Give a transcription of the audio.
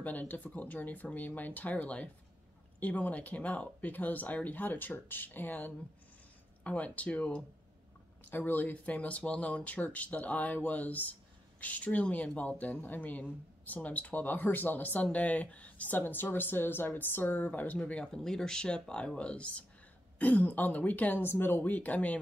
Been a difficult journey for me my entire life, even when I came out, because I already had a church and I went to a really famous, well-known church that I was extremely involved in. I mean, sometimes 12 hours on a Sunday, 7 services I would serve. I was moving up in leadership. I was on the weekends, middle week. I mean,